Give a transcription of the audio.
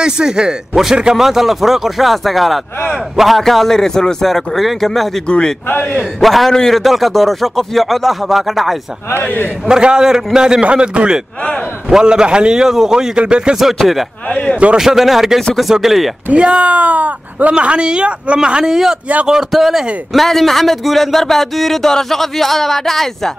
War shirka maanta la furay qorshaha sagaalaad waxaa ka hadlay ra'iisul wasaare ku-xigeenka Mahdi Guuleed. Waxaanuu yidhi dalka doorasho qof iyo cod ah baa ka dhacaysa. Marka adeer Mahdi Maxamed Guuleed waa labaxaniyood waqooyi galbeed ka soo jeeda, doorashadana Hargeysu ka soo gelaya. Yaa lamaxaniyo lamaxaniyood yaa qoortoolehe. Mahdi Maxamed Guuleed marba hadduu yidhi doorasho qof iyo coda baa dhacaysa.